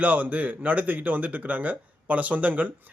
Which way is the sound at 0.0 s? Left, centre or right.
Right.